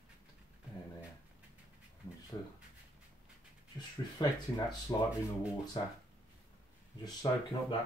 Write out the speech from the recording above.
Down there. And just reflecting that slightly in the water, just soaking up that.